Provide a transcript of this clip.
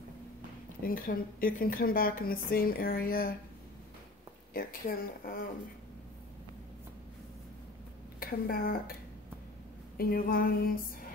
It can come back in the same area. It can come back in your lungs.